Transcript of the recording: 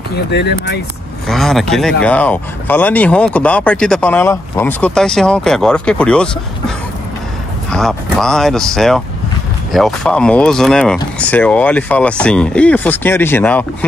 Ronquinho dele é mais... Cara, que legal. Falando em ronco, dá uma partida pra nós lá. Vamos escutar esse ronco aí agora, eu fiquei curioso. Rapaz do céu. É o famoso, né, meu? Você olha e fala assim, ih, o Fusquinha original.